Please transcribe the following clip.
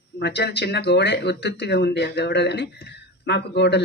మధ్యన చిన్న గోడే ఉత్తుత్తిగా ఉంది ఆ గోడ, కానీ మాకు గోడ.